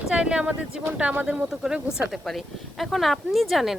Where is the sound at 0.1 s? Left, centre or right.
Centre.